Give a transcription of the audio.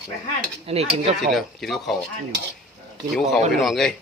อันนี้กินกับ กินแล้วกินกับข้าว กิน หิวข้าวพี่น้องเอ้ย